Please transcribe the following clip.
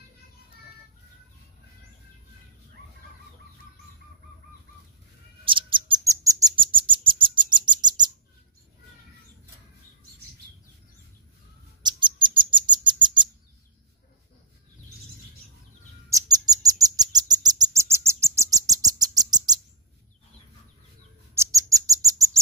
(no speech)